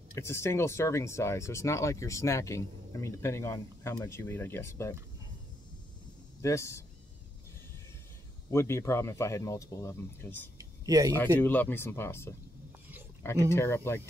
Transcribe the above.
It's a single serving size, so it's not like you're snacking. I mean, depending on how much you eat, I guess. But this would be a problem if I had multiple of them, because I do love me some pasta. I could tear up like